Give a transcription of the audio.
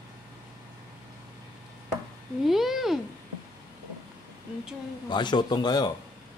엄청 맛이 어떤가요?